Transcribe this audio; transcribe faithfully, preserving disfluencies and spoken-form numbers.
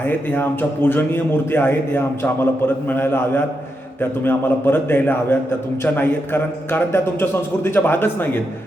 आहेत, ह्या आमच्या पूजनीय मूर्ती आहेत, ह्या आमच्या आम्हाला परत मिळायला हव्यात, त्या तुम्ही आम्हाला परत द्यायला हव्यात, त्या तुमच्या नाही आहेत, कारण कारण त्या तुमच्या संस्कृतीच्या भागच नाही आहेत.